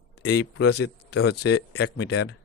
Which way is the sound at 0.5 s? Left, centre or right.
Left.